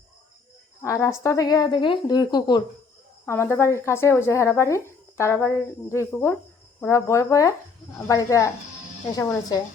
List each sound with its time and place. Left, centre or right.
0.8 s speech: centre